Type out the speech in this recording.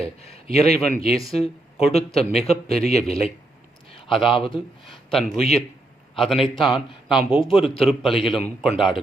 இறைவன் இயேசு கொடுத்த மிகப்பெரிய விலை, அதாவது தன் உயிர். அதனைத்தான் நாம் ஒவ்வொரு திருப்பலியிலும் கொண்டாடுகிறோம்.